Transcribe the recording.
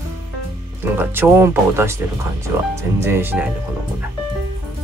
なんか超音波を出してる感じは全然しないね、この子ね。